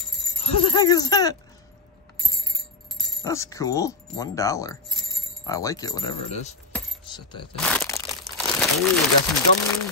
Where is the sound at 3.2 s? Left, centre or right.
Centre.